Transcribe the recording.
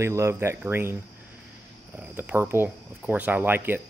Love that green. The purple, of course, I like it.